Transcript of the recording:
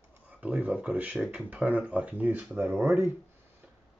I believe I've got a shared component I can use for that already.